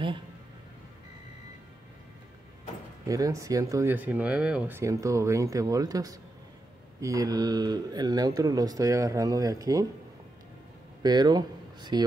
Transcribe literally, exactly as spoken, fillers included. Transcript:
Miren, ciento diecinueve o ciento veinte voltios. Y el, el neutro lo estoy agarrando de aquí. Pero si